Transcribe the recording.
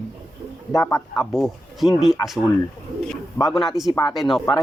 Dapat abo, hindi asul. Bago natin sipatin, no, para